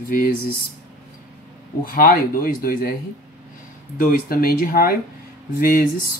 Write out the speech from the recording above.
Vezes o raio 2, 2R, 2 também de raio, vezes